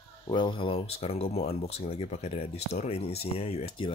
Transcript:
Well, hello. Sekarang gue mau unboxing lagi pakai dari Adistor. Ini isinya USD.